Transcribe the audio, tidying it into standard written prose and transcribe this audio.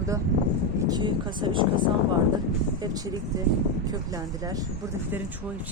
Burada 2 kasa, 3 kasam vardı. Hep çelikti, köklendiler. Buradakilerin çoğu hep.